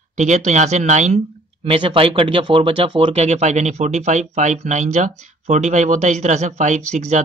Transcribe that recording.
ठीक है, तो यहाँ से 9 में से 5 कट गया, 4 बचा, 4 के आगे 5 यानी 45, 5 9 जा 45 होता है। इसी तरह से 5 6 जा।